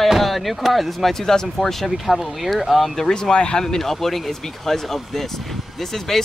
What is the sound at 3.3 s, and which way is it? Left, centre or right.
Speech, left.